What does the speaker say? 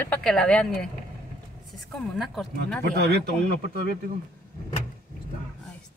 Para que la vean, miren. Es como una cortina de Puerta abierta, una puerta abierta, hijo. Ahí está.